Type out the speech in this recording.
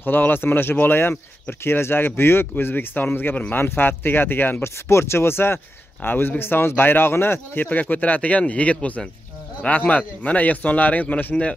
Xudo xohlasa, mana shu bola ham bir kelajagi buyuk, O'zbekistonimizga bir manfaat tegadigan bir sportchi bo'lsa, O'zbekistonimiz bayrog'ini tepaga ko'taradigan yigit bo'lsin. Rahmat. Mana ehsonlaringiz mana shunday.